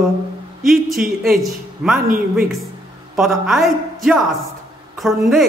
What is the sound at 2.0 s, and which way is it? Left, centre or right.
Speech, right.